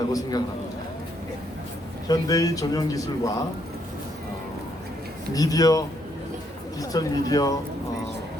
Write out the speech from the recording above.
생각합니다. 현대의 조명 기술과 미디어, 디지털 미디어.